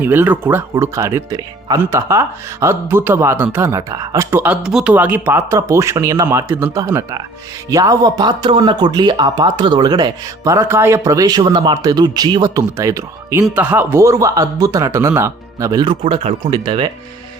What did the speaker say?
ನೀವೆಲ್ಲರೂ ಕೂಡ ಹುಡುಕಾಡಿರ್ತೀರಿ. ಅಂತಹ ಅದ್ಭುತವಾದಂತಹ ನಟ, ಅಷ್ಟು ಅದ್ಭುತವಾಗಿ ಪಾತ್ರ ಪೋಷಣೆಯನ್ನ ಮಾಡ್ತಿದ್ದಂತಹ ನಟ, ಯಾವ ಪಾತ್ರವನ್ನ ಕೊಡ್ಲಿ ಆ ಪಾತ್ರದ ಒಳಗಡೆ ಪರಕಾಯ ಪ್ರವೇಶವನ್ನ ಮಾಡ್ತಾ ಇದ್ರು, ಜೀವ ತುಂಬುತ್ತಾ ಇದ್ರು. ಇಂತಹ ಓರ್ವ ಅದ್ಭುತ ನಟನನ್ನ ನಾವೆಲ್ಲರೂ ಕೂಡ ಕಳ್ಕೊಂಡಿದ್ದೇವೆ.